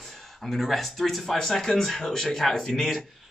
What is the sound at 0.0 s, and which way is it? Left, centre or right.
Speech, centre.